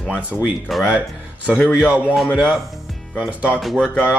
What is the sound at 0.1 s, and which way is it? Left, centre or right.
Speech, centre.